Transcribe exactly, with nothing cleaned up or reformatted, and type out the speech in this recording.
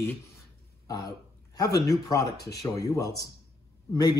Uh, have a new product to show you. Well, it's maybe